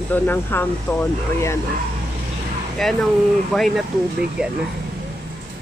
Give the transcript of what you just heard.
Ito ng Hampton. O yan o. Yan ang buhay na tubig yan.